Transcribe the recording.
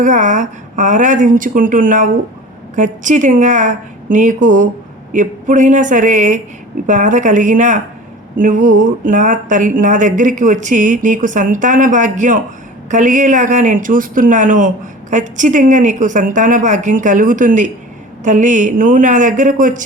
ఆరాధించుకుంటున్నావు. ఖచ్చితంగా నీకు ఎప్పుడైనా సరే బాధ కలిగినా నువ్వు నా దగ్గరికి వచ్చి నీకు సంతాన భాగ్యం కలిగేలాగా నేను చూస్తున్నాను. ఖచ్చితంగా నీకు సంతాన భాగ్యం కలుగుతుంది తల్లి. నువ్వు నా దగ్గరకు వచ్చి.